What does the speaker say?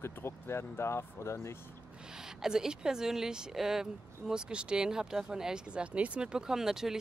Gedruckt werden darf oder nicht? Also ich persönlich muss gestehen, habe davon ehrlich gesagt nichts mitbekommen. Natürlich.